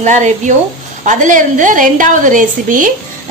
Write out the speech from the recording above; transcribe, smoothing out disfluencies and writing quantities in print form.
Review. அதுல இருந்து ரெண்டாவது ரெசிபி.